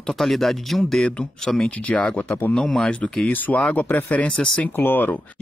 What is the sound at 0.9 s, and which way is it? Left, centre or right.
Speech, centre.